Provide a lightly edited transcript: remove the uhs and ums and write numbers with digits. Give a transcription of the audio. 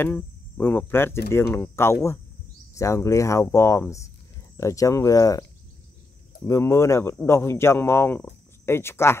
មើលមួយផ្លែតស្តៀងដង្កូវ ភាសាអង់គ្លេសហៅ worms។ ដល់អញ្ចឹងវាមើលនៅដុះអញ្ចឹងហ្មងអីឆ្កាស់។